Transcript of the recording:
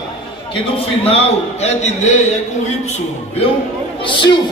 Que no final Edney é com Y, viu? Silva.